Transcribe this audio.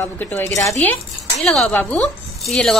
बाबू के टॉय गिरा दिए। ये लगाओ बाबू, ये लगाओ।